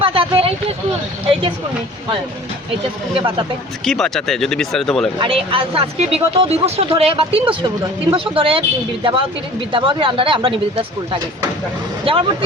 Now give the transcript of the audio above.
বাঁচাতে, HS school, HS স্কুলকে বাঁচাতে। কি বাঁচাতে, যদি বিস্তারিত বলেন। আরে আজকে বিগত 2 বছর ধরে বা 3 বছর বোধ হয়, 3 বছর ধরে বিদ্যাভারতীর আন্ডারে আমরা নিবেদিতা স্কুলটা গেছি। যাওয়ার পর।